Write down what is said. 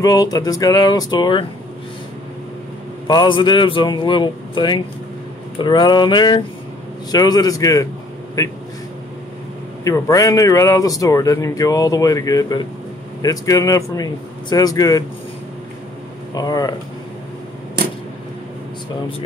Volt I just got out of the store. Positives on the little thing. Put it right on there. Shows that it's good. He was brand new right out of the store. Doesn't even go all the way to good, but it's good enough for me. It says good. Alright. So I'm just